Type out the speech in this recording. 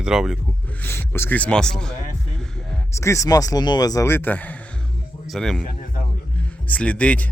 Гідравліку. Скрізь масло. Скрізь масло нове залите. За ним слідить.